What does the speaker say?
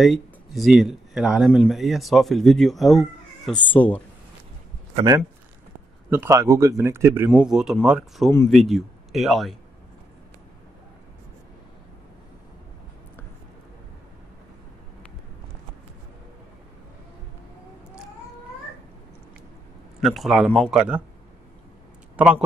تزيل العلامة المائية سواء في الفيديو أو في الصور. تمام. ندخل على جوجل بنكتب remove watermark from video AI. ندخل على الموقع ده. طبعا.